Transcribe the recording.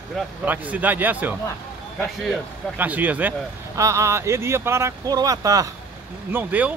Para que cidade é, senhor? Caxias. Caxias, né? É. Ele ia para Coroatá. Não deu?